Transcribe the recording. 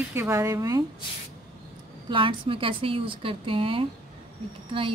के बारे में, प्लांट्स में कैसे यूज़ करते हैं, कितना।